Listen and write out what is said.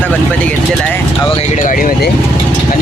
आता गणपती घेतलेला आहे. हा बघा इकडे गाडीमध्ये. आणि.